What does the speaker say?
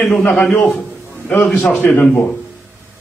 Nuk na kanë njohë edhe disa shtete në botë.